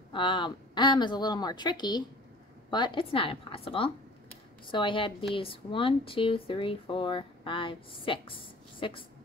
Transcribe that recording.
M is a little more tricky, but it's not impossible. So I had these 1, 2, 3, 4, 5, 6. 6.